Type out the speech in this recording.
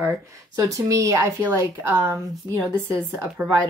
So to me, I feel like, you know, this is a provider.